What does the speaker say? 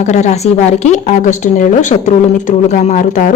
మకర రాశి వారికి ఆగస్టు నెలలో శత్రువులు మిత్రులుగా మారుతారు.